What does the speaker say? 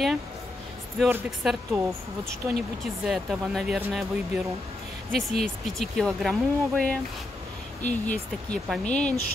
С твердых сортов. Вот что-нибудь из этого, наверное, выберу. Здесь есть 5-килограммовые и есть такие поменьше.